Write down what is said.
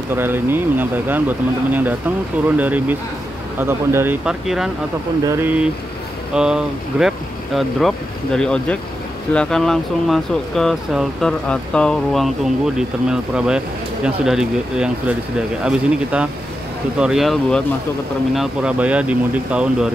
Tutorial ini menyampaikan buat teman-teman yang datang turun dari bis ataupun dari parkiran ataupun dari Grab, drop dari ojek, silakan langsung masuk ke shelter atau ruang tunggu di Terminal Purabaya yang sudah disediakan. Habis ini kita tutorial buat masuk ke Terminal Purabaya di mudik tahun